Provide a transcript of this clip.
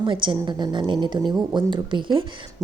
ರಾಮಚಂದ್ರನನ್ನು ನೆನೆದು ನೀವು 1 ರೂಪಾಯಿಗೆ.